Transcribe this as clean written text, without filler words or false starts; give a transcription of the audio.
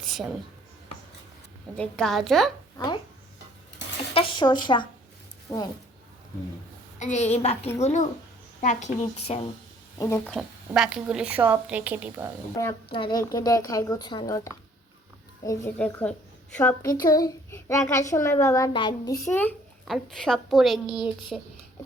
আমি। এই গাজর আর একটা শসা নেন। আর এই বাকিগুলো রাখিয়ে দিচ্ছি আমি। এই দেখুন, বাকিগুলো সব রেখে দিব আমি। আমি আপনাদেরকে দেখাই গোছানোটা। এই যে দেখুন, সব কিছু রাখার সময় বাবা ডাক দিছে আর সব পড়ে গিয়েছে।